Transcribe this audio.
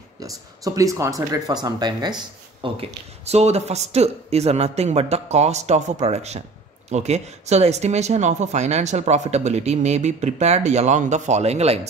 Yes, so please concentrate for some time, guys. Okay, so the first is nothing but the cost of a production. Okay, so the estimation of a financial profitability may be prepared along the following lines.